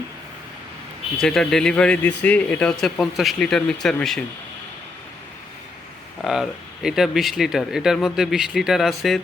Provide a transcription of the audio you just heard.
যেটা ডেলিভারি দিছি এটা হচ্ছে 50 litre mixture machine, আর এটা 20 লিটার। এটার মধ্যে 20 লিটার আছে।